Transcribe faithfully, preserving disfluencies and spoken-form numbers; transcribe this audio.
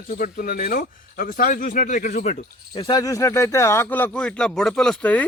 చూపెడుతున్నా నేను. ఒకసారి చూసినట్లయితే ఇక్కడ చూపెట్టు. ఒకసారి చూసినట్లయితే ఆకులకు ఇట్లా బుడపలు వస్తాయి.